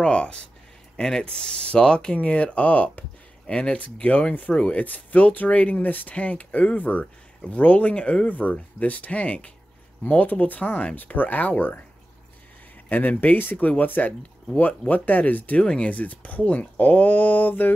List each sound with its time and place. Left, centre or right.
0.0 s speech: centre
3.8 s speech: left
6.1 s speech: left
12.9 s speech: left
15.6 s speech: centre
15.9 s speech: left